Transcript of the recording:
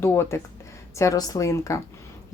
Дотик ця рослинка.